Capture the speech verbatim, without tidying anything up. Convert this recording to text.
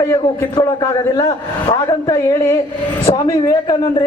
ಕೈಯಾಗೂ ಕಿತ್ಕೊಳ್ಳೋಕ್ಕಾಗೋದಿಲ್ಲ. ಹಾಗಂತ ಹೇಳಿ ಸ್ವಾಮಿ ವಿವೇಕಾನಂದ್ರ.